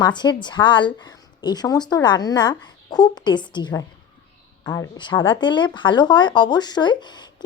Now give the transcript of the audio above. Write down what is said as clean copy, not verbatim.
মাছের ঝাল, এই সমস্ত রান্না খুব টেস্টি হয়। আর সাদা তেলে ভালো হয় অবশ্যই।